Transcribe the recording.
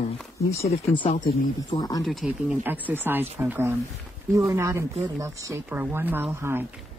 You should have consulted me before undertaking an exercise program. You are not in good enough shape for a 1-mile hike.